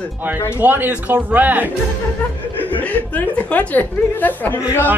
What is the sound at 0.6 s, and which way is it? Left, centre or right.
Speech, right.